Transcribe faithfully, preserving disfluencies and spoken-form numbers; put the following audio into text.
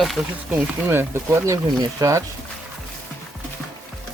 Teraz to wszystko musimy dokładnie wymieszać.